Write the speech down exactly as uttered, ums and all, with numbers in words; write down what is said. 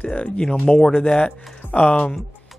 uh, you know, more to that. Um,